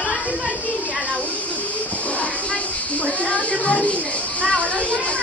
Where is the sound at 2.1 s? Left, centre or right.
Left.